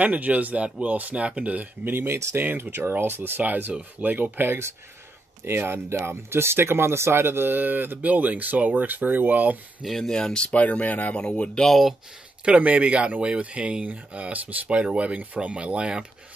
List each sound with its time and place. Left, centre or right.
0.0 s speech: right
1.9 s speech: right
5.5 s speech: right
9.8 s speech: centre; by 11.2 s left
11.2 s speech: centre
12.4 s speech: right